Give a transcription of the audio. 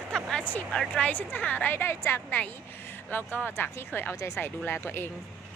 ทำอาชีพอะไร ฉันจะหารายได้จากไหน แล้วก็จากที่เคยเอาใจใส่ดูแลตัวเอง